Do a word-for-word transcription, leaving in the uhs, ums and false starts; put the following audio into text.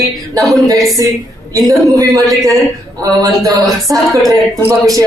ನಮ್ಮನ್ನ ಬೆಳೆಸಿ ಇನ್ನೊಂದು ಮೂವಿ ಮಾಡ್ಲಿಕ್ಕೆ ಆ, ಒಂದು ಸಾಥ್ ಕೊಟ್ರೆ ತುಂಬಾ ಖುಷಿ.